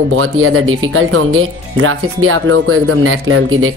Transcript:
बहुत ही ज़्यादा डिफिकल्ट होंगे। ग्राफिक्स भी आप लोगों को एकदम नेक्स्ट लेवल की।